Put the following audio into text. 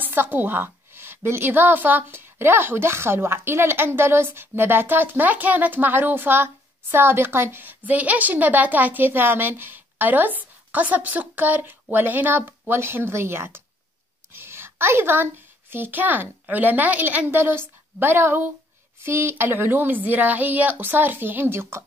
نسقوها. بالإضافة راحوا دخلوا إلى الأندلس نباتات ما كانت معروفة سابقا، زي إيش النباتات يا ثامن؟ أرز، قصب سكر، والعنب والحمضيات. أيضا في كان علماء الأندلس برعوا في العلوم الزراعية، وصار في عندي.